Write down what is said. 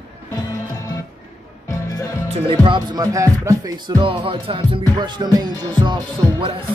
Too many problems in my past, but I face it all. Hard times and we brush them angels off. So what I